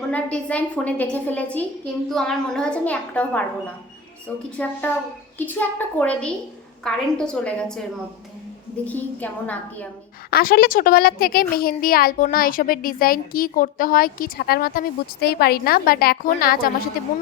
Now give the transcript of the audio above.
ওনার design ফোনে দেখে ফেলেছি, কিন্তু আমার মনে হচ্ছে আমি একটাও পারবো না। সো কিছু একটা করে দিই। কারেন্টও চলে গেছে এর মধ্যে, দেখি কেমন আঁকি আমি। আসলে ছোটোবেলার থেকে মেহেন্দি, আলপনা এসবের ডিজাইন কি করতে হয়, কি ছাতার মাথা আমি বুঝতেই পারি না। বাট এখন আজ আমার সাথে।